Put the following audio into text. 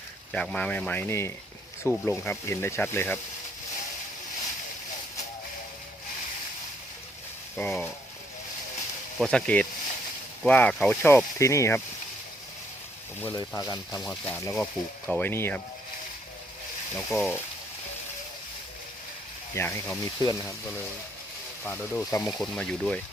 จากมาใหม่ๆนี่สูบลงครับ เห็นได้ชัดเลยครับ ก็ พอสังเกต ว่าเขาชอบที่นี่ครับ ผมก็เลยพากันทำความสะอาดแล้วก็ผูกเขาไว้นี่ครับ แล้วก็ อยากให้เขามีเพื่อนนะครับ ก็เลย พาโดโดซัมมงคลมาอยู่ด้วย